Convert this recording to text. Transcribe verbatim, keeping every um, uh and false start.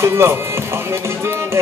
Low.